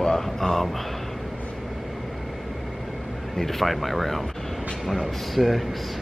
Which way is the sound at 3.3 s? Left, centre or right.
Centre.